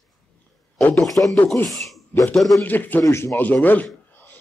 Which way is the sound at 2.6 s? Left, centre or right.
Left.